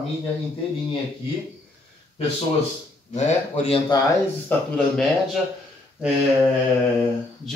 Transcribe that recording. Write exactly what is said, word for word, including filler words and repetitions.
Família inteirinha aqui, pessoas, né, orientais, estatura média, é, de